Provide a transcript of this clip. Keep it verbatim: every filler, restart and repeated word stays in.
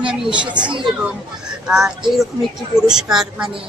আমি এসেছি এবং আহ, এইরকম একটি পুরস্কার মানে।